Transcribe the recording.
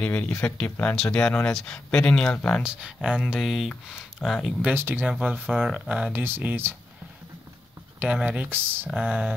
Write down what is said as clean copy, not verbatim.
Very effective plants. So they are known as perennial plants, and the best example for this is Tamarix.